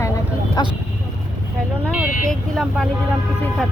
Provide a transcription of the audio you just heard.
নাকি খাইলো না, ওর কেক দিলাম, পানি দিলাম, কিছুই।